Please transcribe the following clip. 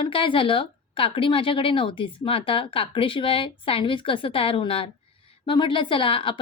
पण काय झालं, काकडी माझ्याकडे नव्हतीच. मग आता काकडीशिवाय सँडविच कसं तयार होणार? मग म्हटलं चला आपण.